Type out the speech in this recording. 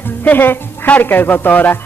Χε, χάρηκα εγώ τώρα.